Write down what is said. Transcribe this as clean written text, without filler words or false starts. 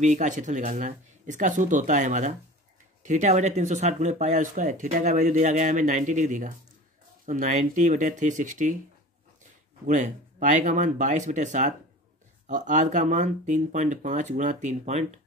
B का क्षेत्रफल निकालना है। इसका सूत्र होता है हमारा थीटा बटे 360 गुणे पाई are square. Theta का वैल्यू दिया गया है हमें 90 डिग्री का, तो 90 बटे 360 गुणे पाई का मान 22/7 और आर का मान 3.5 गुणा 3.